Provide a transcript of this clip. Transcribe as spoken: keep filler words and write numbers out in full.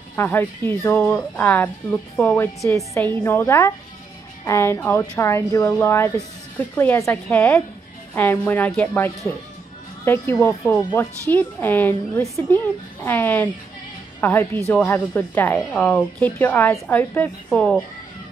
I hope you all uh, look forward to seeing all that, and I'll try and do a live as quickly as I can and when I get my kit. Thank you all for watching and listening, and I hope you all have a good day. I'll keep your eyes open for.